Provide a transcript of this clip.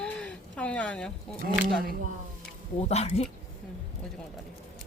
장난 아니야. 오다리. 오다리? 응, 오징어 다리.